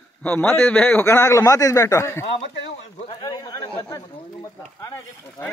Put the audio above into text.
माथे बैठो, कणाकलो माथे बैठो। हाँ, मत।